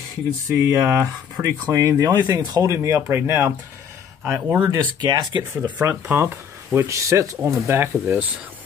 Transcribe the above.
You can see pretty clean. The only thing that's holding me up right now, I ordered this gasket for the front pump, which sits on the back of this.